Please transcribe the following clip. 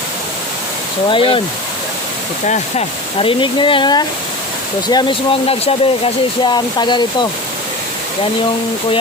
So ayun. Narinig niyo yan, ha? So siya mismo ang nagsabi kasi siya ang taga rito. Yan yung kuya.